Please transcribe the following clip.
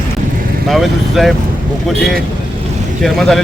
नावेद साहेब गोकुळचे chairman झाले.